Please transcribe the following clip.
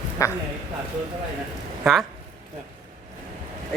อ่ะ สามตัวเท่าไหร่นะ ฮะ